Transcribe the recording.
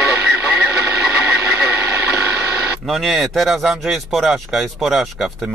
Dolatuje do mnie, ale bez problemu jest. No nie, teraz Andrzej jest porażka w tym.